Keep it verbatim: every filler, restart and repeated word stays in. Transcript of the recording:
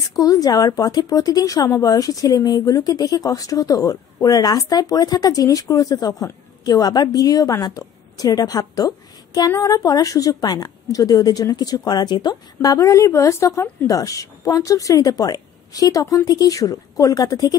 School যাওয়ার পথে প্রতিদিন সমবয়সী ছেলে মেয়েগুলোকে দেখে কষ্ট হতো ওর। ওরা রাস্তায় পড়ে থাকা জিনিস কুড়োতো তখন, কেউ আবার বিড়িও বানাতো। ছেলেটা ভাবত, কেন ওরা পড়ার সুযোগ পায় না, যদি ওদের জন্য কিছু করা যেত। বাবর আলীর বয়স তখন দশ, পঞ্চম শ্রেণীতে পড়ে। সেই তখন থেকেই শুরু। কলকাতা থেকে।